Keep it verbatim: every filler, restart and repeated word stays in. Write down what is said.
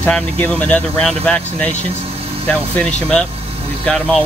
Time to give them another round of vaccinations. That will finish them up. We've got them all.